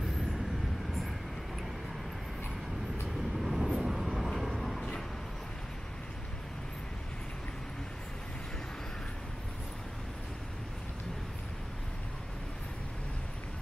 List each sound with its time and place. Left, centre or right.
3.3 s vehicle: centre
4.7 s vehicle: left